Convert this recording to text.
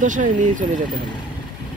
দশায় নিয়ে চলে যেতে হলো।